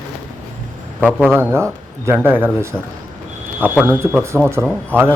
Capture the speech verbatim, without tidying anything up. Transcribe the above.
ప్రప్రథమంగా జెండా ఎగరవేశారు. అప్పటి నుంచి ప్రతి సంవత్సరం ఆగస్టు.